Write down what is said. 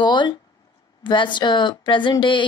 West present day.